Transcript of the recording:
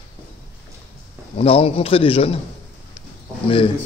On a rencontré des jeunes, mais...